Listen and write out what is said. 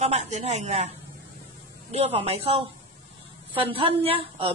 Các bạn tiến hành là đưa vào máy khâu. Phần thân nhá, ở.